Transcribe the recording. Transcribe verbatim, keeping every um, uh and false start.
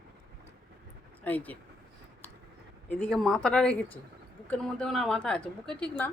এই যে এদিকে মাথাটা রেখেছে, বুকের মধ্যে ওনার মাথা আছে, বুকে ঠিক না।